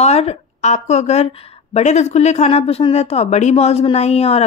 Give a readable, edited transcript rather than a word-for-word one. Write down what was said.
और आपको अगर बड़े रसगुल्ले खाना पसंद है तो आप बड़ी बॉल्स बनाइए, और